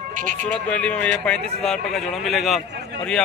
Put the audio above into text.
खूबसूरत क्वालिटी में ये 35,000 रुपये का जोड़ा मिलेगा। और ये।